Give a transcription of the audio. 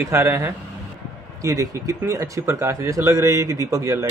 दिखा रहे हैं। ये देखिए कितनी अच्छी प्रकार से जैसे लग रही है कि दीपक जल रहा है।